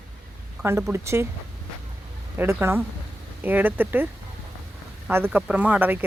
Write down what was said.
கண்டுபிடிச்சி எடுக்கணும். எடுத்துட்டு அதுக்கப்புறமா அடை வைக்க.